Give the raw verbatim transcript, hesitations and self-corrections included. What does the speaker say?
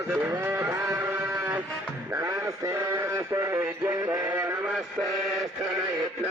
నమస్తే విద్యుతే నమస్తే.